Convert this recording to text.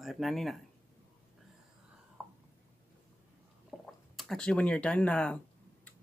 $5.99. Actually, when you're done